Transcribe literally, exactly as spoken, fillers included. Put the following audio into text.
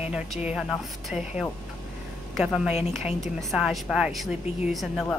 Energy enough to help give him any kind of massage, but actually be using the little